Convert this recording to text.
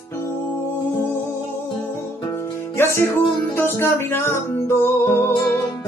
Tú. Y así juntos caminando.